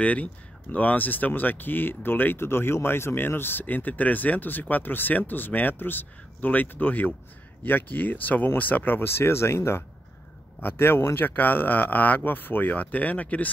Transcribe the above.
Verem, nós estamos aqui do leito do rio, mais ou menos entre 300 e 400 metros do leito do rio. E aqui só vou mostrar para vocês ainda, ó, até onde a água foi, ó, até naqueles